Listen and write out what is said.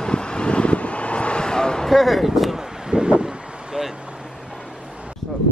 Okay. Go ahead.